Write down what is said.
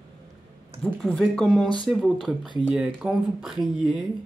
Vous pouvez commencer votre prière. Quand vous priez,